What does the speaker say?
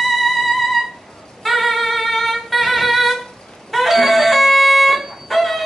(no speech)